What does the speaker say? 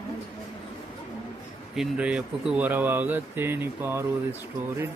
இன்றைய புது வரவாக தேனி பார்வதி ஸ்டோரில்.